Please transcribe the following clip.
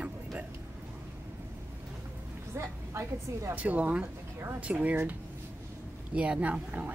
Can't believe it. That I could see that. Too long. Too weird. Yeah, no, I don't like.